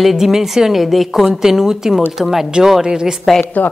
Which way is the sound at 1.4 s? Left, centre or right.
Centre.